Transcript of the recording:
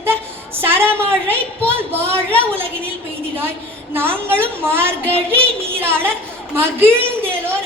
சரமழை போல் வாழ உலகினில் பெய்திடாய், நாங்களும் மார்கழி நீராட மகிழ்ந்தேலோர்.